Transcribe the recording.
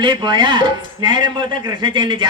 പോയാ നേരം പോലത്തെ കൃഷ്ണച്ചേട്ടന്.